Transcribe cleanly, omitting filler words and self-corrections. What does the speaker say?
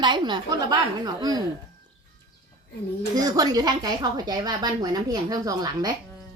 ไดน่ะคนละบ้านมันบอก อันนี้ คือคนอยู่ทางไกลเขาเข้าใจว่าบ้านห้วยน้ำเที่ยงทั้งสองหลังเด้ เออ